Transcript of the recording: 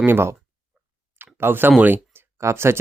कमी भाव. पावसामुळे कापसाच्या.